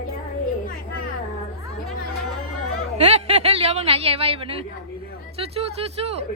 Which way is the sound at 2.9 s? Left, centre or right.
Centre.